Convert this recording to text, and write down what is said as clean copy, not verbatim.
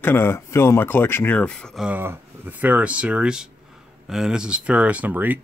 Kind of filling my collection here of the Ferris series, and this is Ferris number 8.